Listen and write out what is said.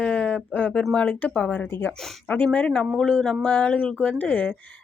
பெருமாளுக்கு தான் பவர் அதிகம். அதே மாதிரி நம்ம ஆளுகளுக்கு வந்து.